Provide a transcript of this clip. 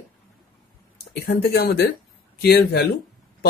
এখান থেকে আমাদের কে এর ভ্যালু।